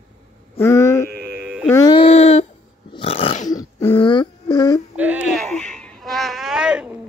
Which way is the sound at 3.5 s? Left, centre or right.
Centre.